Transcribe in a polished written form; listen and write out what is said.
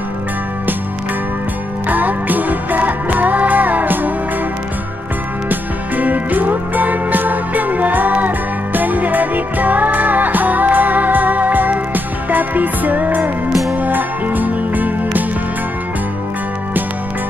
Aku tak mau hidup penuh dengan penderitaan, tapi semua ini.